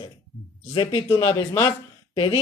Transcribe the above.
Repito una vez más, pedí.